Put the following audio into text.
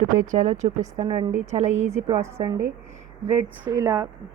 Prepare చేయాలో చూపిస్తాను అండి. చాలా ఈజీ ప్రాసెస్ అండి. బ్రెడ్స్ ఇలా.